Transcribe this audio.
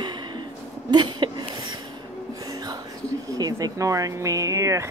He's ignoring me.